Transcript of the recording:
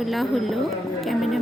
তোলা হলো। ক্যামেরা।